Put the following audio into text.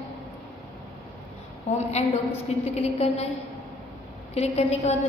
Home and lock screen पे click करना है। क्लिक करने के बाद में।